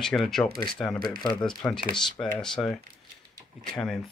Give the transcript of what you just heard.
Actually going to drop this down a bit further. There's plenty of spare, so you can in